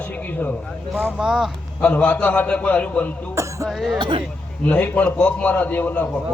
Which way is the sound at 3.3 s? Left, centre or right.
Right.